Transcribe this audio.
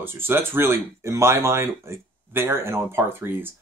So that's really, in my mind, there and on par threes,